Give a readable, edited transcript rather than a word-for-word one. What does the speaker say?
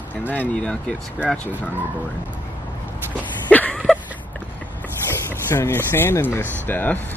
And then you don't get scratches on your board. So when you're sanding this stuff,